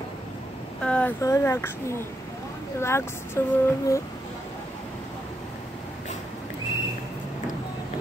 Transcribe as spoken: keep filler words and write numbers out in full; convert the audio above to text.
Uh, so it actually relaxed a little bit.